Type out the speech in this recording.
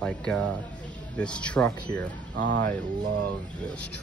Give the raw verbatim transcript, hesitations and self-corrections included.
Like uh, this truck here. I love this truck.